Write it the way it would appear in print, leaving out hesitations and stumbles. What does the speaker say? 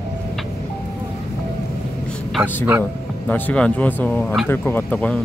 날씨가 안 좋아서 안 될 것 같다고 하는.